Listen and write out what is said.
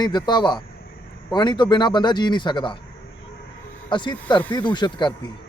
دتا وا، پانی توں بنا بندہ جی نہیں سکدا۔ اسیں دھرتی دوشت کرتی۔